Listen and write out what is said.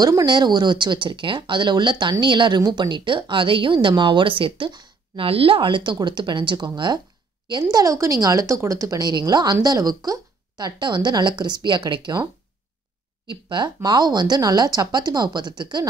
1 மணி நேரம் ஊற வச்சு வச்சுருக்கேன். அதில் உள்ள தண்ணியெல்லாம் ரிமூவ் பண்ணிவிட்டு அதையும் இந்த மாவோடு சேர்த்து நல்லா அழுத்தம் கொடுத்து பிணைஞ்சுக்கோங்க. எந்த அளவுக்கு நீங்கள் அழுத்தம் கொடுத்து பிணையிறீங்களோ அந்த அளவுக்கு தட்டை வந்து நல்லா கிறிஸ்பியாக கிடைக்கும். இப்போ மாவு வந்து நல்லா சப்பாத்தி மாவு பதத்துக்கு.